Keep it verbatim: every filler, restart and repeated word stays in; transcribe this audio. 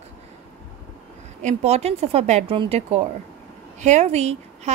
Importance of a bedroom decor. Here we